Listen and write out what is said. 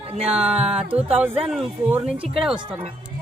2004 నుంచి ఇక్కడే వస్తాం మేము.